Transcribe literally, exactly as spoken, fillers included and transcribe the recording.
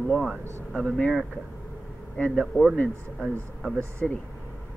Laws of America and the ordinances of a city.